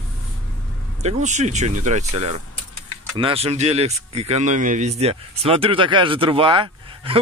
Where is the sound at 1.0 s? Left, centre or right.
Right.